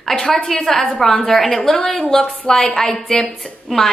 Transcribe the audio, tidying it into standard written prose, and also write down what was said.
I tried to use it as a bronzer and it literally looks like I dipped my